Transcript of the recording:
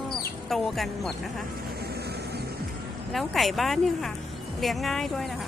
โตกันหมดนะคะ แล้วไก่บ้านเนี่ยค่ะ เลี้ยงง่ายด้วยนะคะ